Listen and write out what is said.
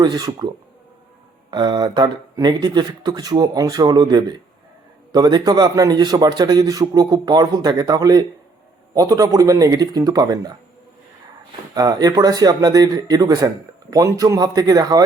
রয়েছে শুক্র, তার নেগেটিভ এফেক্ট তো কিছু অংশ হলেও দেবে। তবে দেখতে হবে আপনার নিজস্ব বার্থচার্টে যদি শুক্র খুব পাওয়ারফুল থাকে তাহলে অতটা পরিমাণ নেগেটিভ কিন্তু পাবেন না। এরপর আসি আপনাদের এডুকেশান। পঞ্চম ভাব থেকে দেখা হয়।